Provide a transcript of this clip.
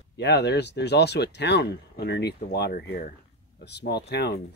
Yeah, there's also a town underneath the water here, a small town.